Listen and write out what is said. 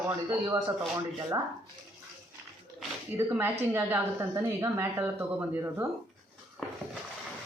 ತೊಗೊಂಡಿದ್ದು, ಈ ವರ್ಷ ತೊಗೊಂಡಿದ್ದೆಲ್ಲ. ಇದಕ್ಕೆ ಮ್ಯಾಚಿಂಗ್ ಆಗಿ ಆಗುತ್ತಂತಲೇ ಈಗ ಮ್ಯಾಟೆಲ್ಲ ತೊಗೊಬಂದಿರೋದು.